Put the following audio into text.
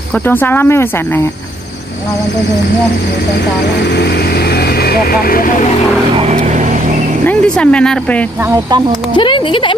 Godhong salame wis enek. Lawan tuh dunia godhong salam. Ya kan kene. Nang ndi sampean arepe? Nak ngetan dulu. Jadi kita.